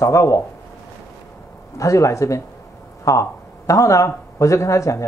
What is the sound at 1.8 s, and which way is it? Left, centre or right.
Speech, left.